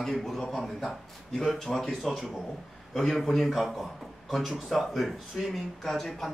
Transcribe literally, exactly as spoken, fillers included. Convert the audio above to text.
모두가 포함된다. 이걸 정확히 써주고 여기는 본인 갑과 건축사 을, 수임인까지 판.